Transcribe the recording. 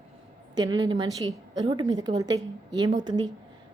తినలేని మనిషి రోడ్డు మీదకి వెళ్తే ఏమవుతుంది?